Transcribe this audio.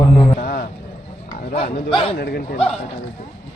ಆದರೆ 11:30, 12 ಗಂಟೆ ಸ್ಟಾರ್ಟ್ ಆಗುತ್ತೆ.